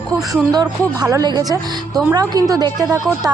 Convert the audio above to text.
খুব সুন্দর, খুব ভালো লেগেছে। তোমরাও কিন্তু দেখতে থাকো।